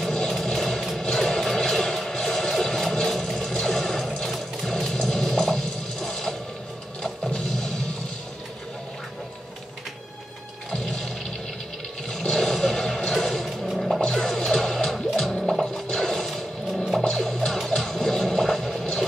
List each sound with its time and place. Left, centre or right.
0.5 s vehicle: centre
1.0 s music: centre
10.7 s toilet flush: centre
12.1 s music: centre
15.6 s a sound: centre
16.7 s music: centre